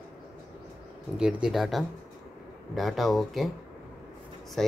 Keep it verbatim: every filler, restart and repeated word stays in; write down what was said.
Get the data, data okay.